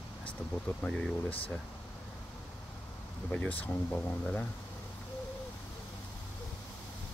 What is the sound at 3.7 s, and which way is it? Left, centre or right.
Speech, left.